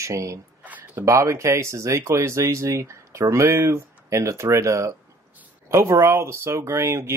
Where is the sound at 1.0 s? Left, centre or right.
Right.